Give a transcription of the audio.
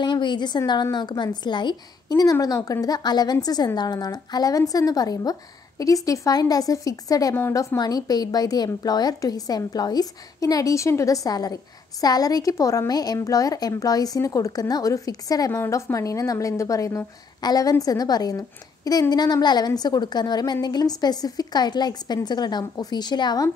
അല്ലെങ്കിൽ വേജസ് എന്താണെന്ന് നമുക്ക് മനസ്സിലായി. ഇനി നമ്മൾ നോക്കേണ്ടത് അലവൻസസ് എന്താണെന്നാണ്. അലവൻസ് എന്ന് പറയുമ്പോൾ it is defined as a fixed amount of money paid by the employer to his employees in addition to the salary. സാലറിക്ക് പുറമെ എംപ്ലോയർ എംപ്ലോയീസിന് കൊടുക്കുന്ന ഒരു fixed amount of മണീനെ നമ്മൾ എന്ത് പറയുന്നു? അലവൻസ് എന്ന് പറയുന്നു. ഇതെന്തിനാണ് നമ്മൾ അലവൻസ് കൊടുക്കുക എന്ന് പറയുമ്പോൾ എന്തെങ്കിലും സ്പെസിഫിക് ആയിട്ടുള്ള എക്സ്പെൻസുകൾ ഉണ്ടാകും, ഒഫീഷ്യലാവാം.